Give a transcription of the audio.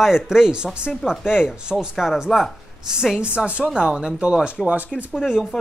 E3, só que sem plateia, só os caras lá. Sensacional, né, Mitológico? Eu acho que eles poderiam fazer.